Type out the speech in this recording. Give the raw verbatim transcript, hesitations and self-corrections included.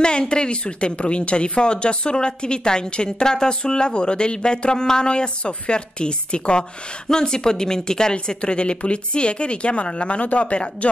Mentre risulta in provincia di Foggia solo un'attività incentrata sul lavoro del vetro a mano e a soffio artistico. Non si può dimenticare il settore delle pulizie, che richiamano alla manodopera.